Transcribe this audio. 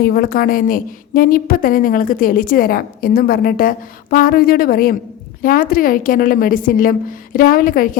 ഇവൾക്കാണോ എന്നേ ഞാൻ ഇപ്പം തന്നെ നിങ്ങൾക്ക് തെളിച്ചു തരാം എന്നും പറഞ്ഞിട്ട് പാർവതിയോട് പറയും, രാത്രി കഴിക്കാനുള്ള മെഡിസിനിലും രാവിലെ കഴിക്കാൻ.